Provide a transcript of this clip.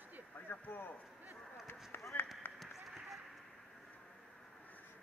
다리 잡고.